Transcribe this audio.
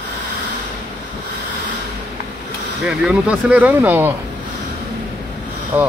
Vendo? E eu não tô acelerando não, ó. Ó.